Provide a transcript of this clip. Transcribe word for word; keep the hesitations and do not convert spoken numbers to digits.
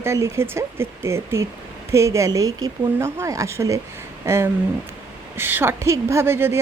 লিখেছে যে তীর্থে গেলেই কি পুণ্য হয়? আসলে সঠিকভাবে যদি।